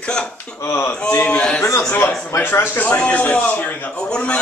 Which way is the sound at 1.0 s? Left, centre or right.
Left.